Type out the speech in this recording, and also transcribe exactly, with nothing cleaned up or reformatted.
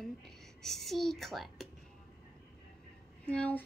C-clip. Now,